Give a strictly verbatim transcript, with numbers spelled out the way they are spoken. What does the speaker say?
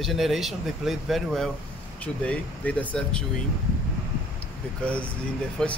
Generation, they played very well today. They deserve to win because in the first.